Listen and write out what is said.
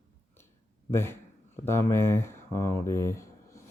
네, 그 다음에 우리